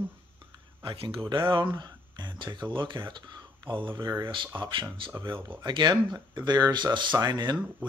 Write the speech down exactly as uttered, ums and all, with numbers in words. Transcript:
I can go down and take a look at all the various options available. Again, there's a sign in.